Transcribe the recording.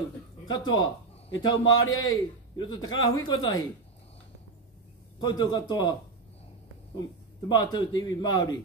Katoa, e tau mārie ai i roto i te kāhui kotahi. Koutou katoa, te mātou te iwi Māori.